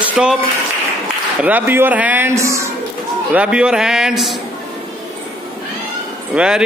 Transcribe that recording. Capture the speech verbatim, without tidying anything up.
Stop. Rub your hands. Rub your hands. Very.